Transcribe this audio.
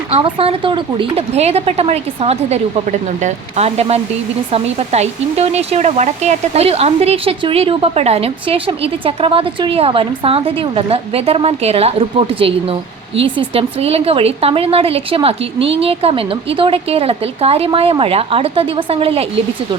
അവസാനത്തോടുകൂടി ഭേദപ്പെട്ട മഴയ്ക്ക് സാധ്യത രൂപപ്പെടുന്നുണ്ട്. ആൻഡമാൻ ദ്വീപിന് സമീപത്തായി ഇന്തോനേഷ്യയുടെ വടക്കേ അറ്റത്ത് ഒരു അന്തരീക്ഷ ചുഴി രൂപപ്പെടാനും ശേഷം ഇത് ചക്രവാത ചുഴിയാവാനും സാധ്യതയുണ്ടെന്ന് വെതർമാൻ കേരള റിപ്പോർട്ട് ചെയ്യുന്നു. ഈ സിസ്റ്റം ശ്രീലങ്ക വഴി തമിഴ്നാട് ലക്ഷ്യമാക്കി നീങ്ങിയേക്കാമെന്നും ഇതോടെ കേരളത്തിൽ കാര്യമായ മഴ അടുത്ത ദിവസങ്ങളിലായി ലഭിച്ചു.